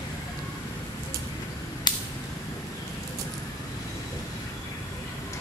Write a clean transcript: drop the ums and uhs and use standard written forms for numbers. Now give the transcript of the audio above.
(no speech)